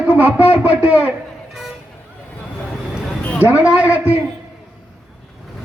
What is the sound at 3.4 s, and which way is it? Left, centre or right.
Speech, right.